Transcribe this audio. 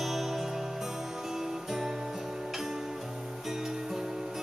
(no speech)